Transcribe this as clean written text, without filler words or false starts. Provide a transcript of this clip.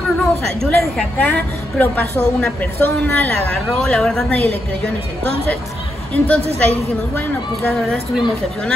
No, o sea, yo la dejé acá, pero pasó una persona, la agarró, la verdad nadie le creyó en ese entonces. Entonces ahí dijimos, bueno, pues la verdad estuvimos decepcionados.